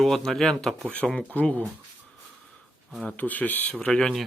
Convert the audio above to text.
Одна лента по всьому кругу. Тут щось в районі.